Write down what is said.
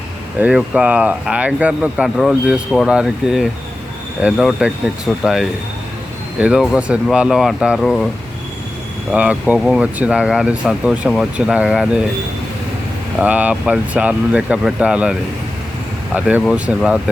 ఈ యొక్క యాంగర్ను కంట్రోల్ చేసుకోవడానికి ఎన్నో టెక్నిక్స్ ఉంటాయి. ఏదో ఒక సినిమాలో అంటారు, కోపం వచ్చినా కానీ సంతోషం వచ్చినా కానీ 10 సార్లు లెక్క పెట్టాలని. అదేమో సినిమా.